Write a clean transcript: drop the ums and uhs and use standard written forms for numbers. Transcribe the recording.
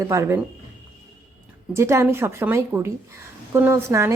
পারবেন, যেটা আমি সবসময় করি। কোনো স্নানের।